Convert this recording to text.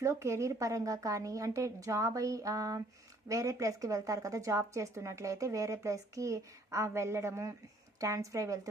Career పరంగా కానీ, అంటే జాబ్ అయి వేరే ప్లేస్కి వెళ్తారు కదా, జాబ్ చేస్తున్నట్లయితే వేరే ప్లేస్కి వెళ్ళడము, ట్రాన్స్ఫర్ అయి వెళ్తూ.